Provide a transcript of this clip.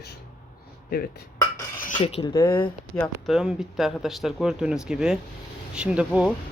Evet. Şu şekilde yaptım. Bitti arkadaşlar, gördüğünüz gibi. Şimdi bu.